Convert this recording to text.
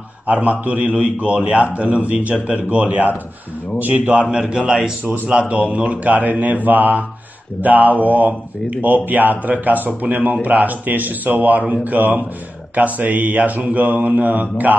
armaturii lui Goliat, îl învingem pe Goliat, ci doar mergând la Isus, la Domnul, care ne va da o piatră ca să o punem în praștie și să o aruncăm ca să-i ajungă în cap.